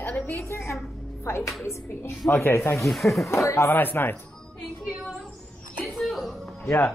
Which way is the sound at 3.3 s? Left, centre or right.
Left.